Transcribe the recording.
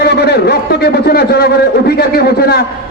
জনগণের রক্তকে বোঝে না, জনগণের অধিকারকে বোঝে না।